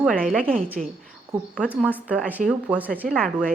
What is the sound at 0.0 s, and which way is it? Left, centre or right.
Speech, centre.